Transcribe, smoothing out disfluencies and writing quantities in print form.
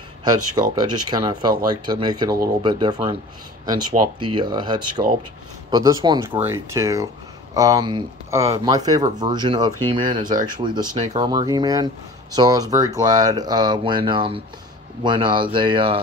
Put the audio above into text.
head sculpt. I just kind of felt like to make it a little bit different and swap the head sculpt. But this one's great too. My favorite version of He-Man is actually the Snake Armor He-Man. So I was very glad when they